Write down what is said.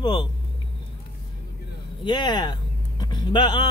Yeah. But